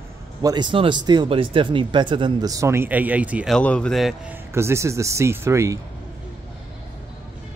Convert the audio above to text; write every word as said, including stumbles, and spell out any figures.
Well, it's not a steal, but it's definitely better than the Sony A eighty L over there, because this is the C three.